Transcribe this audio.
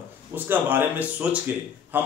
उसका बारे में सोच के हम।